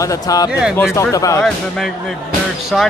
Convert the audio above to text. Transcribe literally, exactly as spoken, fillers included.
On the top, the most Yeah, and they're good talked about. Fighters. They make, they're, they're exciting.